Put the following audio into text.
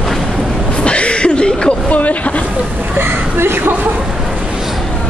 Det gikk oppover her. Det gikk oppover.